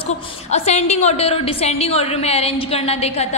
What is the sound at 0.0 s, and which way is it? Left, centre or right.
A woman's voice, centre.